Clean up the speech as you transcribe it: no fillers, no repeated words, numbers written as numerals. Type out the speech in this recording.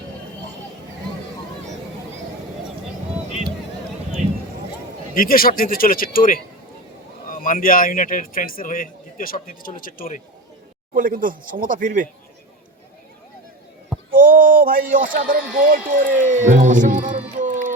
দ্বিতীয় শট নিতে চলেছে টোরে, মান্দিয়া ইউনাইটেড ফ্রেন্ডসের হয়ে দ্বিতীয় শট নিতে চলেছে টোরে। করলে কিন্তু সমতা ফিরবে। ও ভাই, অসাধারণ গোল টোরে, অসাধারণ গোল।